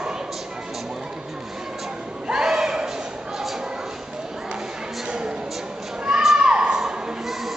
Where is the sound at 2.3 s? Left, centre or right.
Centre.